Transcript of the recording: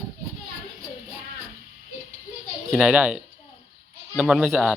ที่ไหนได้ น้ำมันไม่สะอาด